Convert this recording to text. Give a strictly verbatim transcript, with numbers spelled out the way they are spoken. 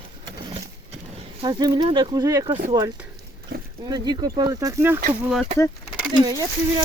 А земля так уже як асфальт. Тоді копали, так м'яко було, а це Диви, я півряд.